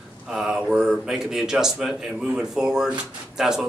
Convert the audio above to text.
We're making the adjustment and moving forward. That's what